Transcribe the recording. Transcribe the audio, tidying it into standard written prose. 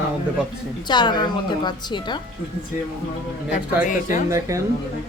মধ্যে পাচ্ছি। 4 আনার মধ্যে পাচ্ছি এটা। নেক্সট আরেকটা চেইন দেখেন।